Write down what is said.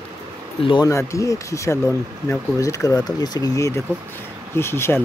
Lawn आती है, एक शीशा लॉन, मैं आपको विज़िट करवाता हूँ। जैसे कि ये देखो, ये शीशा।